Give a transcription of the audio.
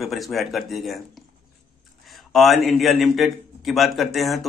Paper इसमें add कर दिए गए हैं। Oil India limited की बात करते हैं तो।